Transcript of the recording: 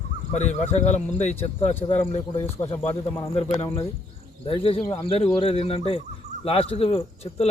మరి వర్షాకాలం ముందే ఈ చెత్త చెదారం లేకుండా చేసుకోవాల్సిన బాధ్యత మన అందరిపైన ఉన్నది. దయచేసి అందరినీ కోరేది ఏంటంటే ప్లాస్టిక్ చెత్తలు.